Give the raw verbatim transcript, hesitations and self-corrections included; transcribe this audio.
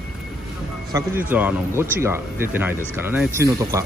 昨日はあのゴチが出てないですからね、チノとか。